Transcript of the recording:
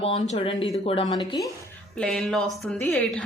బాగుంది చూడండి. ఇది కూడా మనకి ప్లెయిన్లో వస్తుంది. 800.